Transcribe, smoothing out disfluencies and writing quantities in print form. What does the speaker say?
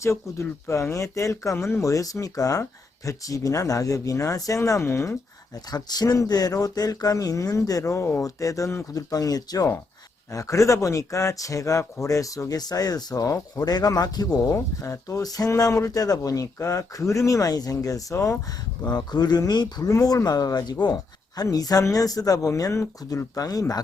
구들방의 땔감은 뭐였습니까? 볏짚이나 낙엽이나 생나무, 닥치는 대로 땔감이 있는 대로 떼던 구들방이었죠. 그러다 보니까 재가 고래 속에 쌓여서 고래가 막히고, 또 생나무를 떼다 보니까 그름이 많이 생겨서 그름이 불목을 막아가지고 한 2, 3년 쓰다 보면 구들방이